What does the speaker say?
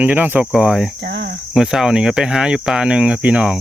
อยู่เนาะสาวก้อย จ้า มื้อเช้านี่ก็ไปหาอยู่ป่าหนึ่งครับพี่น้อง